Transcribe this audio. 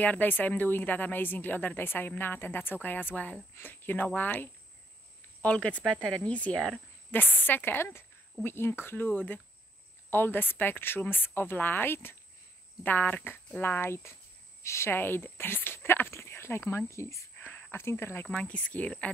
There are days I'm doing that amazingly, other days I am not, and that's okay as well. You know why? All gets better and easier the second we include all the spectrums of light, dark, light, shade. I think they're like monkeys. I think they're like monkeys here.